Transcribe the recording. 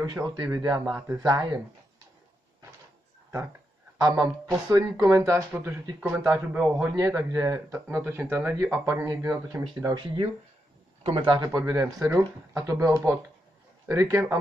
Že o ty videa máte zájem. Tak. A mám poslední komentář, protože těch komentářů bylo hodně, takže natočím tenhle díl a pak někdy natočím ještě další díl. Komentáře pod videem 7 a to bylo pod Rickem a